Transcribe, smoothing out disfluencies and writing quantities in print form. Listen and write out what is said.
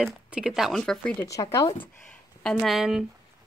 To get that one for free to check out. And then